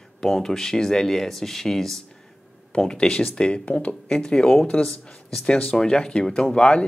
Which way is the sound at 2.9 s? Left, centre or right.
Left.